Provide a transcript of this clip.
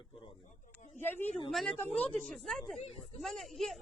Поранені. Я вірю, в мене там родичі, знаєте, в мене є.